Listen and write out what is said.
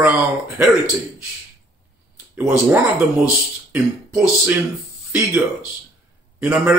Heritage. He was one of the most imposing figures in American.